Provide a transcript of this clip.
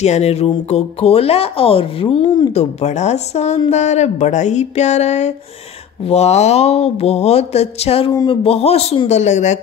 टिया ने रूम को खोला और रूम तो बड़ा शानदार है, बड़ा ही प्यारा है। वाह, बहुत अच्छा रूम है, बहुत सुंदर लग रहा है।